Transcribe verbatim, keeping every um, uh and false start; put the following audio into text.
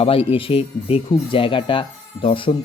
সবাই এসে দেখুক জায়গাটা, দর্শন।